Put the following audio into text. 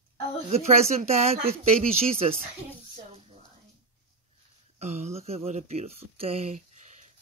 The present bag with baby Jesus. I am so blind. Oh, look at what a beautiful day.